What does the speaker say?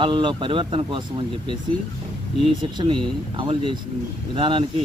వాళ్ళలో పరివర్తన కోసం అని చెప్పేసి ఈ శిక్షని అమలు చేసిన విధానానికి.